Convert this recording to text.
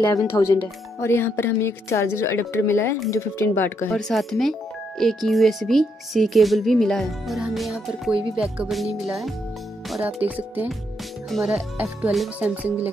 11,000 है। और यहाँ पर हमें एक चार्जर अडेप्टर मिला है जो 15 वाट का है और साथ में एक USB-C cable भी मिला है। और हमें यहाँ पर कोई भी बैक कवर नहीं मिला है। और आप देख सकते हैं हमारा F12 Samsung.